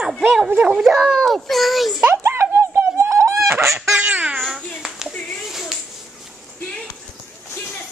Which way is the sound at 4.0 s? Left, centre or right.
Centre.